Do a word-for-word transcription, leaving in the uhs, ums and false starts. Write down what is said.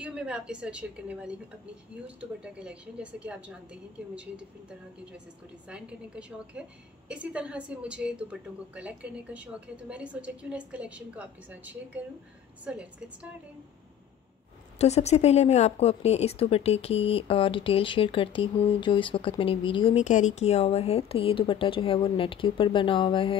Video में मैं आपके साथ शेयर करने वाली हूँ अपनी ह्यूज दुपट्टा कलेक्शन। जैसे कि आप जानते हैं कि मुझे डिफरेंट तरह के ड्रेसेस को डिज़ाइन करने का शौक़ है, इसी तरह से मुझे दुपट्टों को कलेक्ट करने का शौक़ है, तो मैंने सोचा क्यों ना इस कलेक्शन को आपके साथ शेयर करूँ। So let's get started. तो सबसे पहले मैं आपको अपने इस दुपट्टे की डिटेल शेयर करती हूँ जो इस वक्त मैंने वीडियो में कैरी किया हुआ है। तो ये दुपट्टा जो है वो नेट के ऊपर बना हुआ है।